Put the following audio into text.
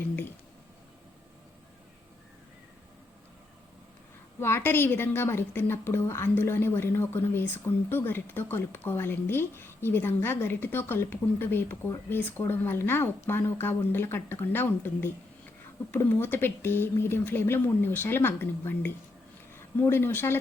Water ఈ విధంగా మరుగుతున్నప్పుడు అందులోనే వరి నూకను వేసుకుంటూ గరిటెతో కలుపుకోవాలండి. ఈ విధంగా గరిటెతో కలుపుకుంటూ వేసుకోవడం వలన ఉప్మా నూక ఉండలు కట్టకుండా ఉంటుంది. ఇప్పుడు మూత పెట్టి మీడియం ఫ్లేమ్లో 3 నిమిషాలు మగ్గనివ్వండి. 3 నిమిషాల.